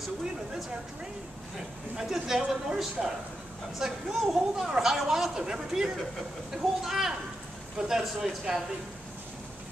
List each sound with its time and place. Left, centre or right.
2.0 s speech: centre